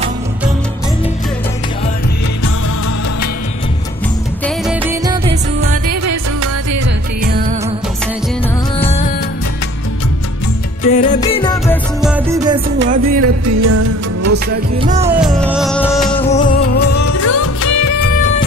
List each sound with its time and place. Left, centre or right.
4.6 s music: centre
5.3 s music: right
7.2 s music: right
8.7 s music: centre
10.8 s music: centre
11.6 s music: centre
12.7 s music: right
13.0 s music: right
14.8 s music: centre
15.0 s music: centre
16.1 s music: centre
16.9 s music: left